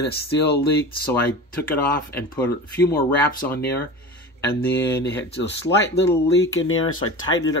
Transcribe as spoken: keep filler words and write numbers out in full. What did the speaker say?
And it still leaked, so I took it off and put a few more wraps on there. And then it had a slight little leak in there, so I tightened it up.